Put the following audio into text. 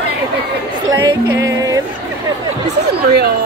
Slay Cave. This isn't real.